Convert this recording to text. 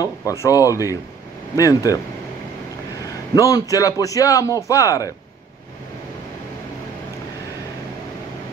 Fa soldi, niente. Non ce la possiamo fare.